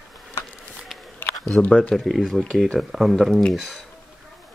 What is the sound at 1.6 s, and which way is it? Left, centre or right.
Speech, left.